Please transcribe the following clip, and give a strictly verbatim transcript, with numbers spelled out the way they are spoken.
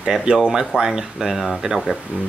Kẹp vô máy khoan nha, đây là cái đầu kẹp.